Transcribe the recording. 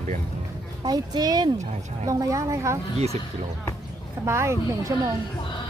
เดือนนี้ ไปจีน ใช่ใช่ ลงระยะอะไรคะ 20 กิโล สบาย1 ชั่วโมง